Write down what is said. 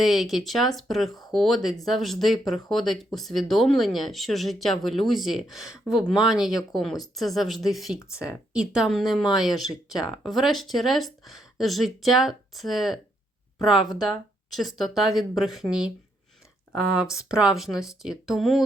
Деякий час приходить, завжди приходить усвідомлення, що життя в ілюзії, в обмані якомусь – це завжди фікція. І там немає життя. Врешті-решт, життя – це правда, чистота від брехні, в справжності. Тому